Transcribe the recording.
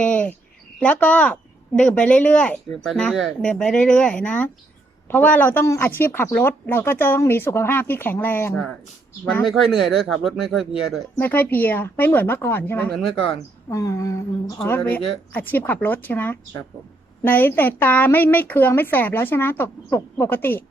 แล้วก็ดื่มไปเรื่อย ดื่มไป ๆนะ เรื่อย ดื่มไปเรื่อยๆนะ เพราะว่าเราต้องอาชีพขับรถ เราก็จะต้องมีสุขภาพที่แข็งแรง ๆใช่มันไม่ค่อยเหนื่อยด้วยขับรถไม่ค่อยเพลียด้วย ไม่ค่อยเพลีย ไม่เหมือนเมื่อก่อนใช่ไหม ไม่เหมือนเมื่อก่อน อืมอ๋อ ช่วยได้เยอะ อาชีพขับรถใช่ไหม ครับผม ไหนแต่ตาไม่เคืองไม่แสบแล้วใช่ไหมตกปกติ